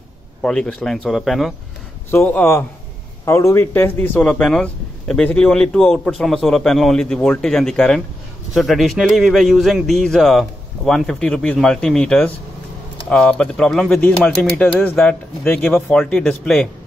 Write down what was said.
Polycrystalline solar panel. So how do we test these solar panels? There are basically only two outputs from a solar panel, only the voltage and the current. So traditionally we were using these 150 rupees multimeters, but the problem with these multimeters is that they give a faulty display.